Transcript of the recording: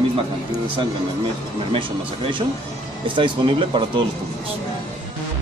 Misma cantidad de sangre en Mermation Massacration está disponible para todos los públicos.